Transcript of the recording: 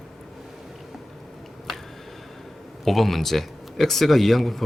5번 문제. X가 이항분포.